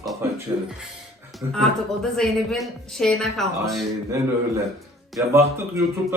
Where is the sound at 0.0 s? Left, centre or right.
Centre.